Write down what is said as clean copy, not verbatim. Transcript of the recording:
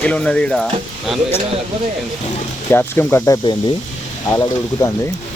ఉన్నది ఇక్కడ. Capsicum cut అయిపోయింది, ఆల్రెడీ ఉడుకుతుంది.